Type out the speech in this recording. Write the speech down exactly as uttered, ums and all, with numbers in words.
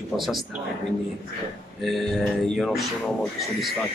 Possa stare, quindi eh, io non sono molto soddisfatto.